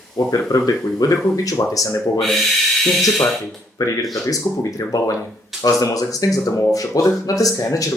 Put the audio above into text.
Опір при вдиху і видиху відчуватися не повинен. Пункт четвертий. Перевірка тиску повітря в балоні. Газдимозахисник, затамувавши подих, натискає на червону.